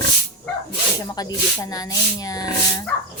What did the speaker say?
Hindi pa siya makadidi sa nanay niya.